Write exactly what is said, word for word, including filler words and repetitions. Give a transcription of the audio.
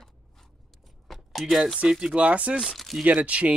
You get safety glasses, you get a chain.